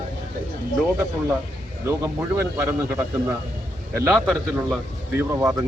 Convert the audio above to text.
ലോകം മുഴുവൻ പരന്നു കിടക്കുന്ന എല്ലാ തരത്തിലുള്ള തീവ്രവാദ.